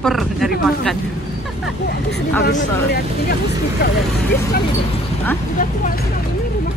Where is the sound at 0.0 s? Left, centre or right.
Centre.